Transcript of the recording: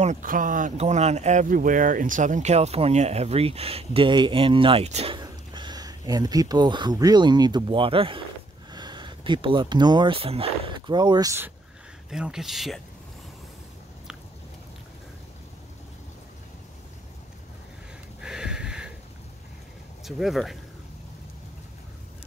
Going on everywhere in Southern California every day and night. And the people who really need the water, people up north and growers, they don't get shit. It's a river.